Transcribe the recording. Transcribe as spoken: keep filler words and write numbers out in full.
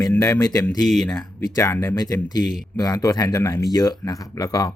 มนต์ได้ไม่เต็มที่นะวิจารณ์ได้ไม่เต็มที่เมื่อตัวแทนจำหน่ายมีเยอะนะครับ แล้วก็